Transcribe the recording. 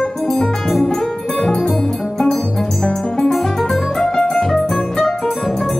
(no speech)